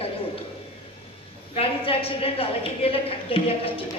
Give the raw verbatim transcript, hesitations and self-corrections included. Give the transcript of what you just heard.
होतो. गाडीचा ॲक्सिडेंट झाला की गेलं खड्ड्यात एकाच ठिकाणी.